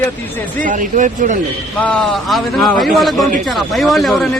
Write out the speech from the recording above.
తీసేసి ఇటువైపు చూడండి. ఆ విధంగా పై వాళ్ళకి పంపించారు. ఆ పై వాళ్ళు ఎవరనేది.